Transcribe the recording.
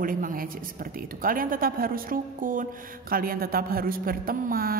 Boleh mengejek seperti itu. Kalian tetap harus rukun, kalian tetap harus berteman.